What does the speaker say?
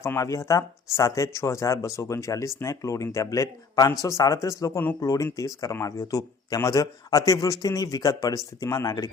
આપવામાં આવ્યા હતા. સાથે 6239ને ક્લોરીન ટેબ્લેટ, 537 લોકોનું ક્લોરીન ટેસ્ટ કરવામાં આવ્યું હતું. તેમજ અતિવૃષ્ટિની વિકટ પરિસ્થિતિમાં નાગરિકો.